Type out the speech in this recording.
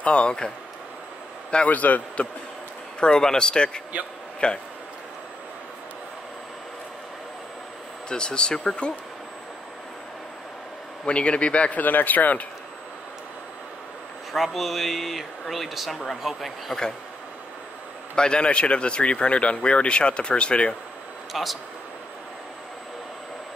Oh, okay. That was the probe on a stick? Yep. Okay. This is super cool. When are you going to be back for the next round? Probably early December, I'm hoping. Okay. By then I should have the 3D printer done. We already shot the first video. Awesome.